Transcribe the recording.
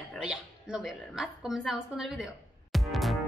Pero ya, no voy a hablar más. Comenzamos con el video.